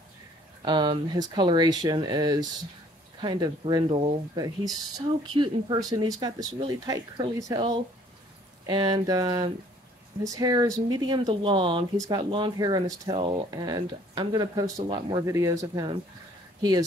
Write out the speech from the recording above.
His coloration is kind of brindle, but he's so cute in person. He's got this really tight curly tail, and his hair is medium to long. He's got long hair on his tail, and I'm going to post a lot more videos of him. He is